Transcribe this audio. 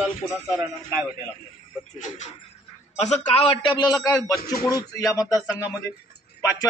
कोणाचा राहणार, काय वाटेल आपल्याला? बच्चू कडू. असं का वाटतं आपल्याला, काय बच्चू कडूच या मतदारसंघामध्ये पाचव्या?